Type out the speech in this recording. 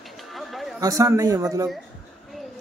आसान नहीं है मतलब।